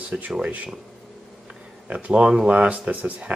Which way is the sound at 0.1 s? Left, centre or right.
Right.